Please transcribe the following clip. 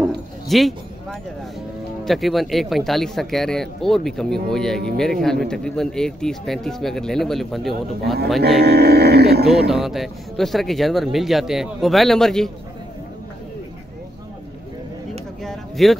जी? तकरीबन 1.45 तक कह रहे हैं, और भी कमी हो जाएगी मेरे ख्याल में। तकरीबन 1.30-35 में अगर लेने वाले बंदे हो तो बात बन जाएगी। ठीक है, दो दांत है, तो इस तरह के जानवर मिल जाते हैं। मोबाइल नंबर जी? 0।